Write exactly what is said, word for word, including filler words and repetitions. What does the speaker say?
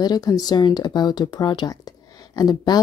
Little concerned about the project, and the.